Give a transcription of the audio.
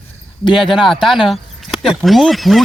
બે જણા હતા ને તે ભૂ ભૂ.